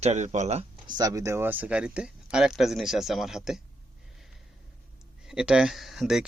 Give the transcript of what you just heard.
স্টারের পালা, চাবি দেওয়া আছে গাড়িতে। আর একটা জিনিস আছে আমার হাতে, এটা দেখে।